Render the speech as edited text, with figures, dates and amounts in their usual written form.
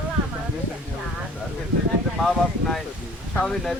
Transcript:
মা বাপ নাই, স্বামী নাই।